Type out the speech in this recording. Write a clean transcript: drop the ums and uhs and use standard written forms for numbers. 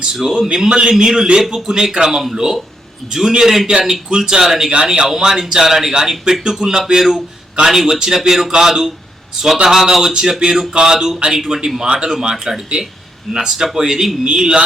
లో మిమ్మల్ని మీరు లేపుకునే క్రమంలో జూనియర్ ఎన్టీఆర్ని కూల్చాలని కానీ, అవమానించాలని కానీ, పెట్టుకున్న పేరు కానీ వచ్చిన పేరు కాదు, స్వతహాగా వచ్చిన పేరు కాదు అని ఇటువంటి మాటలు మాట్లాడితే నష్టపోయేది మీలా.